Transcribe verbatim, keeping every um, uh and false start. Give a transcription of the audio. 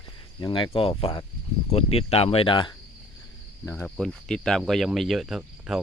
ยังไงก็ฝากกดติดตามไว้ดา นะครับ คนติดตามก็ยังไม่เยอะเท่าเท่า